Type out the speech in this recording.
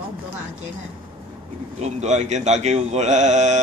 攞唔到眼鏡啊！攞唔到眼鏡打機好過啦。